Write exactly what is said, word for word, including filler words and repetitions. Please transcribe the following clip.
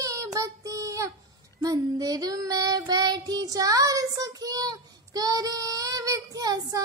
बत्तियां। मंदिर में बैठी चार सखियां करे विद्या।